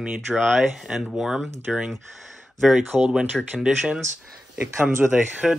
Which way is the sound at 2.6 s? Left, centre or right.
Centre.